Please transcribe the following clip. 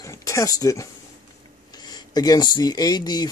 Test it against the AD.